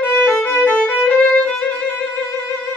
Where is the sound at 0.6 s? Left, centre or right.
Left.